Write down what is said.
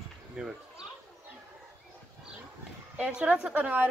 Niwet. Sira.